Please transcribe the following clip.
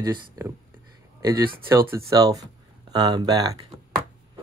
It just tilts itself back.